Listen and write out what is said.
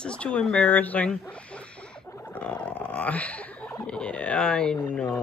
This is too embarrassing. Aw, yeah, I know.